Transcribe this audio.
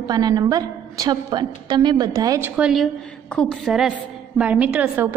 પાના નંબર 56 તમે બધાએ જ ખોલ્યું. ખૂબ સરસ બાળમિત્રો. સૌ.